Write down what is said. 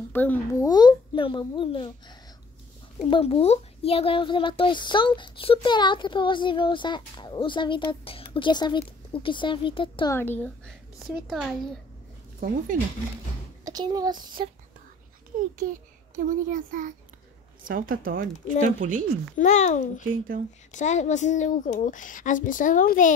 Bambu. Não, bambu não. O bambu. E agora eu vou fazer uma torre super alta pra você ver o que é saltatório. Saltatório. Como, filha? Aquele negócio saltatório. Aquele que é muito engraçado. Saltatório? De trampolim? Não. O que então? Só vocês, as pessoas vão ver.